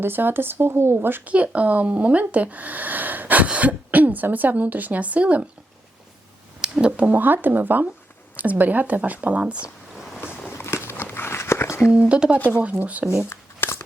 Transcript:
Досягати свого у важкі моменти, саме ця внутрішня сила допомагатиме вам зберігати ваш баланс, додавати вогню собі.